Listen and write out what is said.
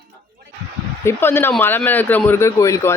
இப்போ வந்து நம்ம மலை மேலே இருக்கிற முருகர் கோயிலுக்கு.